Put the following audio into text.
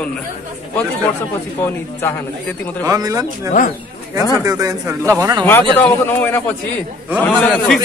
कति वर्षपछि पाउने चाहना त्यति मात्रै। मिलन एन्सर देऊ त, एन्सर। ल भन न। उहाँको त अबको 9 महिनापछि।